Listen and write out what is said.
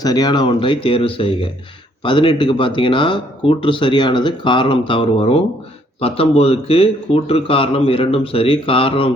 சரியான ஒன்றை தேர்வு செய்க. 18க்கு பார்த்தீங்கன்னா கூற்று சரியானது, காரணம் தவறு வரும். 19க்கு கூற்று காரணம் இரண்டும் சரி, காரணம்.